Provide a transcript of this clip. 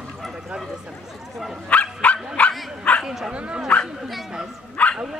Pas grave, il est ça. Non, non, Ah ouais.